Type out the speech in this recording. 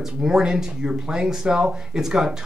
It's worn into your playing style. It's got